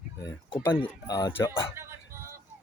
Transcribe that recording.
네, 꽃반, 아, 저.